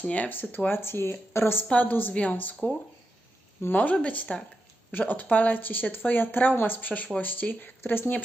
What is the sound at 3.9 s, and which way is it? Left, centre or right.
Speech, left.